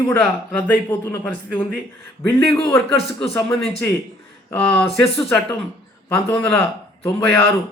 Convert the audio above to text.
కూడా రద్దయిపోతున్న పరిస్థితి ఉంది. బిల్డింగు వర్కర్స్కు సంబంధించి సెస్ చట్టం 1996.